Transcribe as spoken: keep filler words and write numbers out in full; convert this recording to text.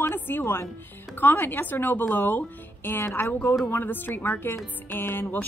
Want to see one? Comment yes or no below, and I will go to one of the street markets and we'll